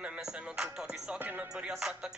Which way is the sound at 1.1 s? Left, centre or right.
Right.